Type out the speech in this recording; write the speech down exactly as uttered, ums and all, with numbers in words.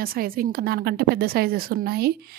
Size, ఇంకా దానికంటే పెద్ద సైజెస్ ఉన్నాయి.